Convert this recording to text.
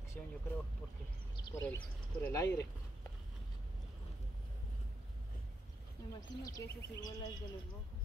Yo creo, porque por el aire. Me imagino que esa ciruela es de los rojos.